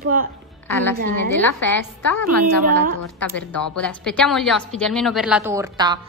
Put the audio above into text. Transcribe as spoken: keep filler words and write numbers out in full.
Alla fine della festa mangiamo la torta per dopo. Dai, aspettiamo gli ospiti almeno per la torta.